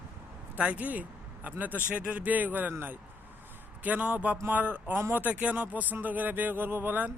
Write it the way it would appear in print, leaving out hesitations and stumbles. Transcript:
তাই কি? আপনি তো সেটার বিয়ে করেন নাই, কেন বাপ মার অমতে কেন পছন্দ করে বিয়ে করবো বলেন?